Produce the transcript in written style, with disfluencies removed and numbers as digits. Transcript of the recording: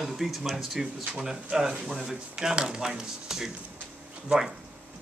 Over beta minus 2 plus 1 over gamma minus 2. Right.